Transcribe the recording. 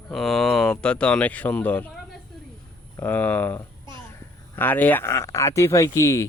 ও, তা তো অনেক সুন্দর। ও, আর এ আতিফাই কি?